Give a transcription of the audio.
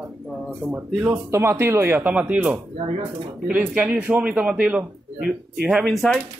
Tomatillo. Tomatillo, yeah, tomatillo. Yeah, I got tomatillo. Please, can you show me tomatillo? Yeah. You have inside?